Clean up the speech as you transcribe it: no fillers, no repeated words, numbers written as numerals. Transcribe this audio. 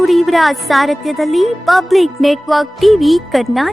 ಇವರ ಸಾರಥ್ಯದಲ್ಲಿ public network TV Karnataka.